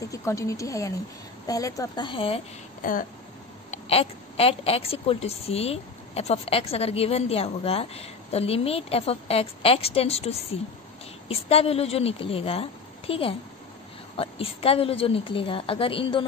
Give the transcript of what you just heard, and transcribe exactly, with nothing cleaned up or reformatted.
कि कंटिन्यूटी है या नहीं। पहले तो आपका है x at x equal to c f of x अगर गिवन दिया होगा तो limit f of x x tends to c, इसका वैल्यू जो निकलेगा, ठीक है, और इसका वैल्यू जो निकलेगा, अगर इन दोनों।